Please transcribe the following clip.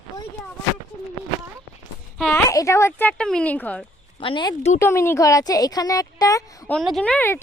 ওই যে আবার একটা মিনি ঘর। হ্যাঁ, এটা হচ্ছে একটা মিনি ঘর, মানে দুটো মিনি ঘর আছে, এখানে একটা অন্যজনের, এটা।